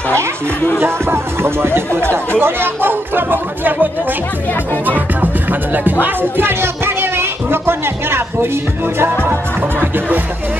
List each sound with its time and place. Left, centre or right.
0.7 s speech: right
5.2 s speech: right